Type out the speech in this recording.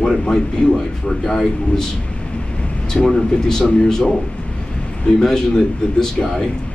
What it might be like for a guy who was 250 some years old. You imagine that this guy